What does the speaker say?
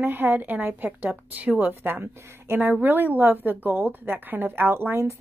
Ahead and I picked up two of them, and I really love the gold that kind of outlines.